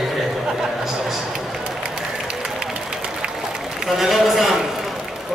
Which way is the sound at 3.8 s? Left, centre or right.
Centre.